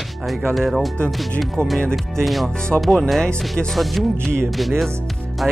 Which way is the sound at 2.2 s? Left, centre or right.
Centre.